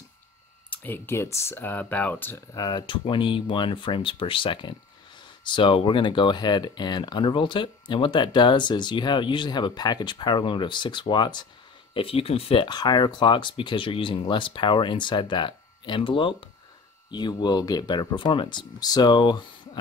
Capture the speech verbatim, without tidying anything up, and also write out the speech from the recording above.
It gets about uh, twenty-one frames per second. So we're gonna go ahead and undervolt it. And what that does is you have usually have a package power limit of six watts. If you can fit higher clocks because you're using less power inside that envelope, you will get better performance. So